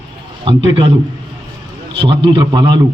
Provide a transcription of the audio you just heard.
అంతేకాదు, స్వాతంత్ర ఫలాలు.